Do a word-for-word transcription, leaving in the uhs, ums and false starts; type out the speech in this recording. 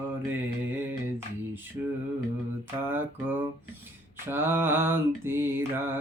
করে যিশু থাকো শান্তি।